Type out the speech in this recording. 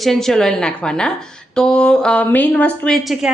Essential oil નાખવાના. તો main વસ્તુ એ જ છે કે.